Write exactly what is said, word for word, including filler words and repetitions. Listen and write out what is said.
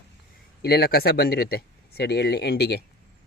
ಇಲ್ಲೆಲ್ಲ ಕಸ ಬಂದಿರುತ್ತೆ ಸೈಡ್ ಎಲ್ಲಿ ಎಂಡಿಗೆ.